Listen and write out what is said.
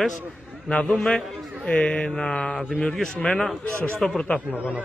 Να δούμε, να δημιουργήσουμε ένα σωστό πρωτάθλημα πάνω.